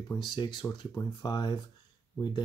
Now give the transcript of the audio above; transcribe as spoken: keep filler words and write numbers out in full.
point six or three point five with